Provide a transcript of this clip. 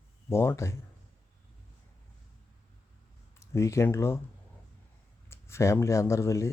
బాగుంటాయి. వీకెండ్లో ఫ్యామిలీ అందరు వెళ్ళి.